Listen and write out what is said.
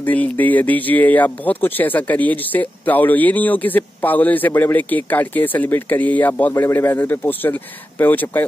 दीजिए या बहुत कुछ ऐसा करिए जिससे प्राउड हो। ये नहीं हो कि सिर्फ पागलों जैसे बड़े बड़े केक काट के सेलिब्रेट करिए या बहुत बड़े बड़े बैनर पे पोस्टर पे वो चिपकाए।